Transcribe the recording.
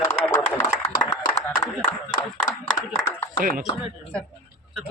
కోరుతున్నాం.